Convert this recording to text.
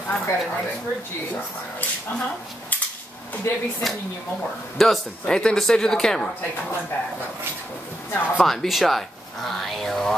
I've got an extra juice. Uh-huh. Debbie's sending you more. Dustin, anything to say to the camera? I'll take one back. No. Fine, be shy. I